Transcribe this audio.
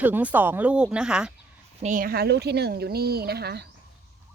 ถึง2ลูกนะคะ นี่นะคะ ลูกที่1อยู่นี่นะคะ